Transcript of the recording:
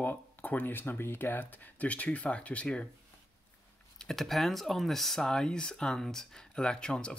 What coordination number you get, there's two factors here. It depends on the size and electrons of